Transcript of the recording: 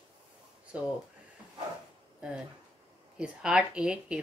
So his heart ached. He